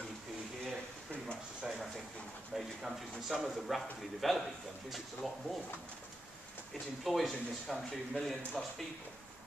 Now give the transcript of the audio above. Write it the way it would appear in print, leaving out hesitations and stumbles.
GDP here, pretty much the same, I think, in major countries. In some of the rapidly developing countries, it's a lot more than that. It employs in this country 1 million plus people.